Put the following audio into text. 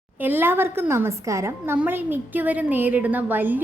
എല്ലാവർക്കും നമസ്കാരം. നമ്മളിൽ മിക്കവരും നേരിടുന്ന വലിയൊരു